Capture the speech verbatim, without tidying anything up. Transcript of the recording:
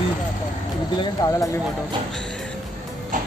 लगेच काढायला लागले फोटो.